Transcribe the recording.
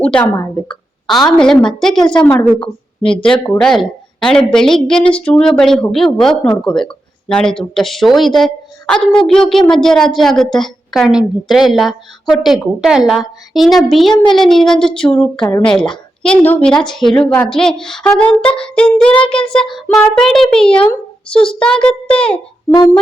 ಊಟ ಮಾಡಬೇಕು, ಆಮೇಲೆ ಮತ್ತೆ ಕೆಲಸ ಮಾಡಬೇಕು. ನಿದ್ರೆ ಕೂಡ ಇಲ್ಲ. ನಾಳೆ ಬೆಳಿಗ್ಗೆನೆ ಸ್ಟುಡಿಯೋ ಬಳಿ ಹೋಗಿ ವರ್ಕ್ ನೋಡ್ಕೋಬೇಕು. ನಾಳೆ ದೊಡ್ಡ ಶೋ ಇದೆ, ಅದು ಮುಗಿಯೋಕೆ ಮಧ್ಯರಾತ್ರಿ ಆಗುತ್ತೆ. ಕಣ್ಣಿಗೆ ನಿದ್ರೆ ಇಲ್ಲ, ಹೊಟ್ಟೆಗೆ ಊಟ ಇಲ್ಲ, ಇನ್ನ BM ಮೇಲೆ ನಿನಗಂತೂ ಚೂರು ಕರುಣೆ ಇಲ್ಲ ಎಂದು ವಿರಾಜ್ ಹೇಳುವಾಗ್ಲೇ, ಹಾಗಂತ ತಿಂದಿರ ಕೆಲಸ ಮಾಡಬೇಡಿ BM, ಸುಸ್ತಾಗತ್ತೆ.